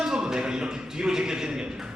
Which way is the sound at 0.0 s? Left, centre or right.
Centre.